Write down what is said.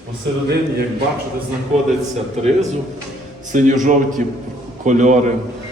Посередині, як бачите, знаходиться тризуб, синьо-жовті кольори.